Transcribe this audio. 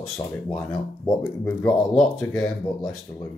Sod it, why not? We've got a lot to gain, but less to lose.